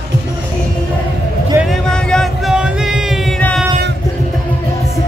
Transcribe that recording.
¿Quiere más gasolina?